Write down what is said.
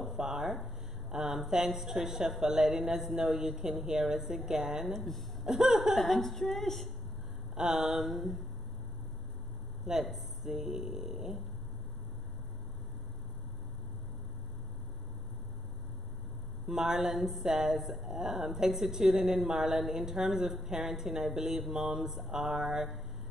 Far. Thanks, Trisha, for letting us know you can hear us again. Thanks, Trish. Let's see. Marlon says, thanks for tuning in, Marlon. In terms of parenting, I believe moms are